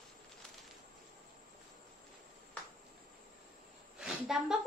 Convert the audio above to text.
దంభపు.